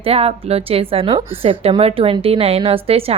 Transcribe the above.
Upload చేశాను. September 29 వస్తే.